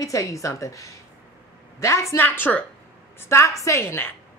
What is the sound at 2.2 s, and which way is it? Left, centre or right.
Speech, left.